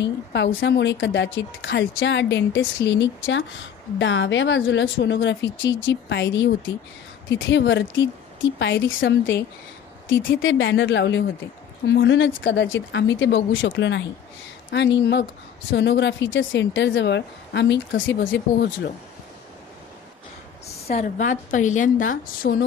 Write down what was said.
पावसामुळे कदाचित खालच्या डेंटिस्ट क्लिनिकच्या डाव्या बाजूला सोनोग्राफीची जी पायरी होती, तिथे वरती ती पायरी संपते तिथे ते बॅनर लावले होते, म्हणूनच कदाचित आम्ही ते बघू शकलो नाही. आणि मग सोनोग्राफीच्या सेंटरजवळ आम्ही कसेबसे पोहोचलो. सर्वात पहिल्यांदा.